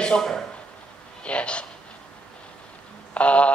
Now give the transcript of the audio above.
Soccer? Yes.